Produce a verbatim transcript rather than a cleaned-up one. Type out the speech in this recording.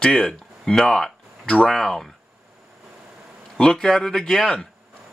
Did not drown. Look at it again.